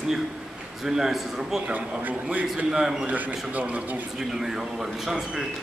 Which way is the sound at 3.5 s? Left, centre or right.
Right.